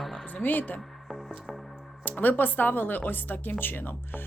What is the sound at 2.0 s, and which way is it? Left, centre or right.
A woman's voice, left.